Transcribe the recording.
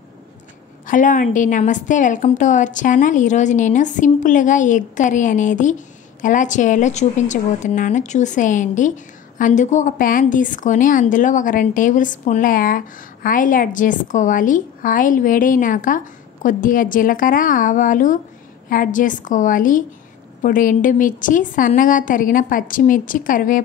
Hello అండి, నమస్తే, welcome to our channel. ఈరోజు నేను సింపుల్గా ఎగ్ కర్రీ అనేది ఎలా చేయాలో చూపించబోతున్నాను, చూసేయండి. అందుకు ఒక ప్యాన్ తీసుకొని అందులో ఒక 2 టేబుల్ స్పూన్ల ఆయిల్ యాడ్ చేసుకోవాలి. ఆయిల్ వేడైనాక కొద్దిగా జీలకర్ర, ఆవాలు యాడ్ చేసుకోవాలి. ఇప్పుడు ఎండుమిర్చి, సన్నగా తరిగిన పచ్చిమిర్చి, కరివేపాకు.